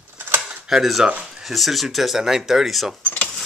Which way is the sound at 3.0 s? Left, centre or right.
Left.